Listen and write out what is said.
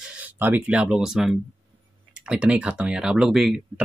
तो अभी के लिए आप लोगों से मैं इतना ही खाता हूँ यार, आप लोग भी।